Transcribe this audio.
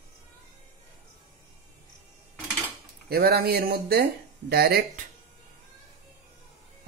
এবার আমি এর মধ্যে ডাইরেক্ট।